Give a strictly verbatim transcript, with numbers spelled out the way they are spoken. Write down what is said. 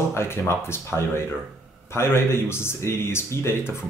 I came up with PiRadar. PiRadar uses A D S B data from